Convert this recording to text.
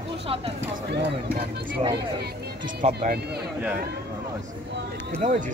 The Armin one as well. Just pub band. Yeah, oh, nice. But Norwich.